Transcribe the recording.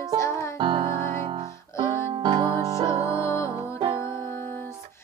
I cried on your shoulders.